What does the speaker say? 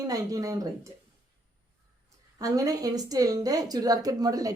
99 rate. അങ്ങനെ എൻസ്റ്റൈലിന്റെ churidar cut model.